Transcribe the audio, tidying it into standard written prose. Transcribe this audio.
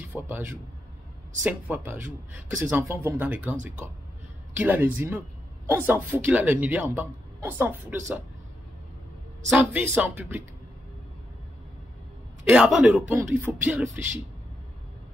Fois par jour, 5 fois par jour, que ses enfants vont dans les grandes écoles, qu'il a les immeubles. On s'en fout qu'il a les milliards en banque. On s'en fout de ça. Sa vie, c'est en public. Et avant de répondre, il faut bien réfléchir.